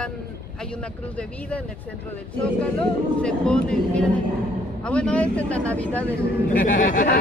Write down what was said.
Hay una cruz de vida en el centro del Zócalo, se pone, miren, ah bueno, esta es la Navidad del...